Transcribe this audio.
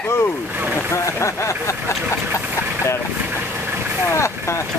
Food. Adam.